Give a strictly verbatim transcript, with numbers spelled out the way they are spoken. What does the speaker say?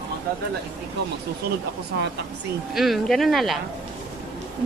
Magdadala is ikaw, magsusunod ako sa taxi. Mm, ganun na lang.